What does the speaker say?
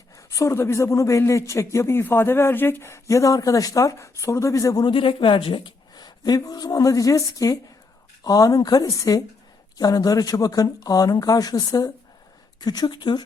Soruda bize bunu belli edecek, ya bir ifade verecek ya da arkadaşlar soruda bize bunu direkt verecek. Ve bu zaman da diyeceğiz ki A'nın karesi, yani darıçı bakın A'nın karşısı küçüktür.